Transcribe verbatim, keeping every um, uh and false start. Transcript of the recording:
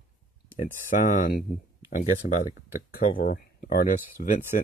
It's signed, I'm guessing by the, the cover artist, Vincent.